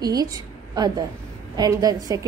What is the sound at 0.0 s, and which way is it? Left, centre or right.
A woman's voice, centre.